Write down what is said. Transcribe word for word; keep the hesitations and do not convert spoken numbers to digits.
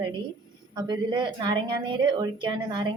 Ready. അപ്പോൾ ഇതിൽ നാരങ്ങാനീര് ഒഴിക്കാൻ നാരങ്ങ.